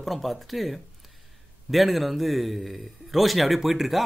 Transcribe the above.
அப்புறம் பார்த்துட்டு தேனுகன் வந்து ரோஷினி அப்படியே போயிட்டுருக்கா.